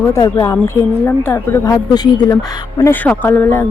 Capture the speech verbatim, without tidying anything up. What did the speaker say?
তারপরে আম খেয়ে নিলাম, তারপরে ভাত বসিয়ে দিলাম। মানে সকালবেলা।